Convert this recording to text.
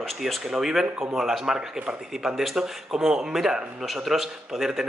Los tíos que lo viven, como las marcas que participan de esto, como, mira, nosotros poder tener